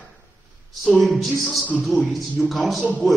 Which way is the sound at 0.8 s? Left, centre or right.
Centre.